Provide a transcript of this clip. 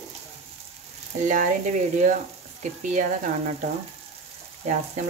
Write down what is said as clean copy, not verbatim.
എല്ലാവരും എന്റെ video skip ചെയ്യാതെ കാണണം കേട്ടോ. ലാസ്റ്റ്.